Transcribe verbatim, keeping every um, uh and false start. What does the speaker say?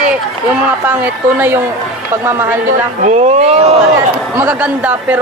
Yung mga pangit, tunay yung pagmamahal nila. Wow! Magaganda pero